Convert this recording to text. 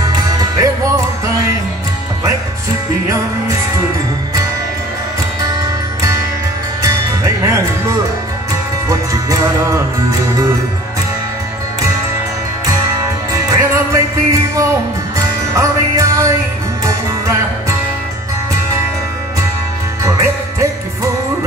But there's one thing I think that should be understood. It ain't how you look, it's what you got under the hood. And I may be wrong, honey, I ain't going round. Well, let me take you for a